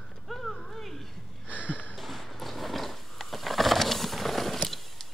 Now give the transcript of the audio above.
Ooh-wee.